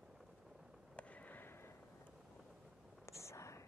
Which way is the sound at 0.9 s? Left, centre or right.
Left.